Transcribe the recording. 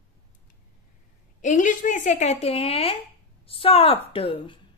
English में इसे कहते हैं सॉफ्ट।